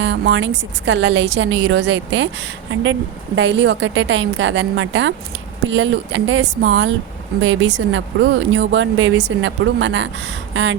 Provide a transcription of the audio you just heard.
Morning 6 కల్లా లేచాను ఈరోజు అయితే. అంటే డైలీ ఒకటే టైం కాదనమాట. పిల్లలు అంటే స్మాల్ బేబీస్ ఉన్నప్పుడు, new Born babies ఉన్నప్పుడు మన